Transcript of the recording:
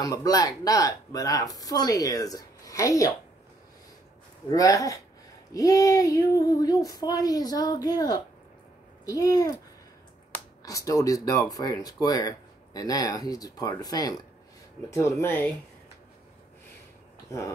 I'm a black dot, but I'm funny as hell. Right? Yeah, you funny as all get up. Yeah. I stole this dog fair and square, and now he's just part of the family. Matilda May.